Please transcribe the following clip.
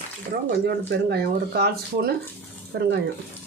அப்புறம் கொஞ்சோண்டு பெருங்காயம், ஒரு 1/4 ஸ்பூனு பெருங்காயம்.